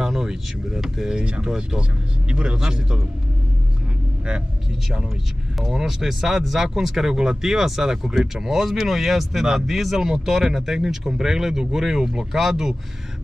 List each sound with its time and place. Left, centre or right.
0.0 s speech: centre
5.6 s speech: centre